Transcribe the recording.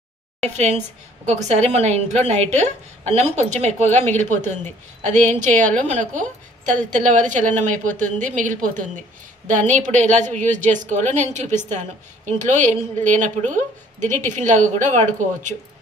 Friends, ఒక్కొక్కసారి మన ఇంట్లో నైట్ అన్నం కొంచెం ఎక్కువగా మిగిలిపోతుంది. అది ఏం చేయాలో మనకు తెల్లవారి చలనం అయిపోతుంది, మిగిలిపోతుంది. దాన్ని ఇప్పుడు ఎలా యూజ్ చేసుకోవాలో నేను చూపిస్తాను. ఇంట్లో ఏం లేనప్పుడు దీన్ని టిఫిన్ లాగా కూడా వాడుకోవచ్చు.